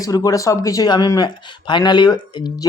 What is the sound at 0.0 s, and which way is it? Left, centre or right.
Speech, left.